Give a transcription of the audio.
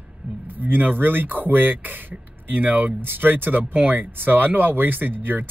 You know, really quick, you know, straight to the point. So I know I wasted your